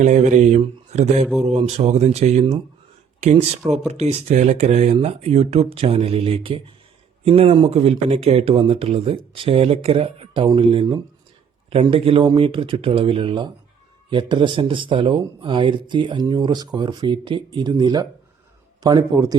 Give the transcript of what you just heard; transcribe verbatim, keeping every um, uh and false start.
നിങ്ങളേവരെയും ഹൃദയപൂർവ്വം സ്വാഗതം ചെയ്യുന്നു കിങ്സ് പ്രോപ്പർട്ടീസ് ചേലക്കര എന്ന യൂട്യൂബ് ചാനലിലേക്ക്. ഇന്ന് നമുക്ക് വിൽപ്പനയ്ക്കായിട്ട് വന്നിട്ടുള്ളത് ചേലക്കര ടൗണിൽ നിന്നും രണ്ട് കിലോമീറ്റർ ചുറ്റളവിലുള്ള എട്ടര സെൻറ്റ് സ്ഥലവും ആയിരത്തി അഞ്ഞൂറ് സ്ക്വയർ ഫീറ്റ് ഇരുനില പണി പൂർത്തി.